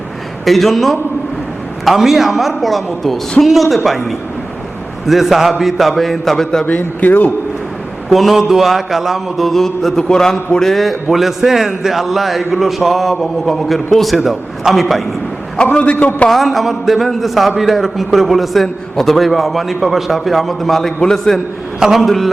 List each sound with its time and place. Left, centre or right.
0.4 s mantra: centre
6.7 s a man's voice: left
8.1 s mantra: centre
15.5 s a man's voice: left
16.3 s mantra: centre
21.8 s a man's voice: centre
22.0 s mantra: centre